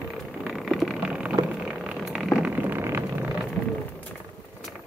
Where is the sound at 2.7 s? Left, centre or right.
Right.